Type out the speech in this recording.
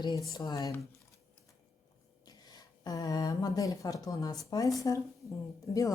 Слайм. Модель Fortuna Spicer. Біла.